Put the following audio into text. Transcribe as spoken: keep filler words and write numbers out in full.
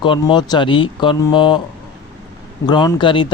কর্মচারী কর্ম গ্রহণকারী।